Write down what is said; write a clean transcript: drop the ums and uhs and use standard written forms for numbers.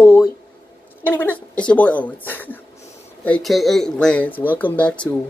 Boy. It's your boy Owens, aka Lance. Welcome back to